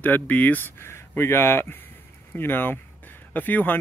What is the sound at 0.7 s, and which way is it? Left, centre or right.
Speech, left.